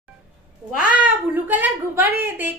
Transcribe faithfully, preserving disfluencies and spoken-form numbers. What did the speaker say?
वाह, blue colour गुब्बारे। देख।